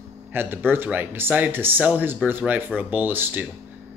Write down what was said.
Had the birthright and decided to sell his birthright for a bowl of stew.